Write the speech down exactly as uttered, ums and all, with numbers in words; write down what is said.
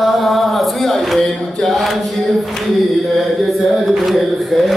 وياي إن كان شفتي له جسد بالخير.